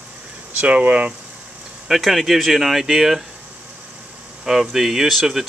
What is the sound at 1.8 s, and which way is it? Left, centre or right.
Speech, centre.